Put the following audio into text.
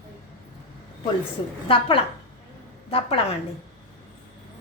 పులుసు దప్పడం అండి.